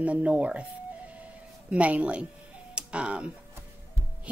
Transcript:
The north, mainly.